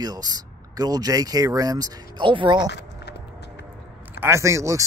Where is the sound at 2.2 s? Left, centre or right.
Right.